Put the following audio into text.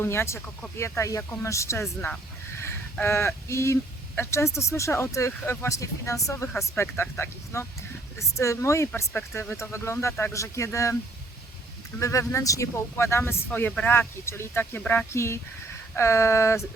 Jako kobieta i jako mężczyzna. I często słyszę o tych właśnie finansowych aspektach takich. No, z mojej perspektywy to wygląda tak, że kiedy my wewnętrznie poukładamy swoje braki, czyli takie braki